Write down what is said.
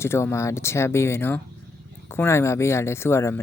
ကျော်ကျော်မှာတစ်ချက်ပေးမယ်နော်။9နာရီမှာပေးရလဲစုရတော့။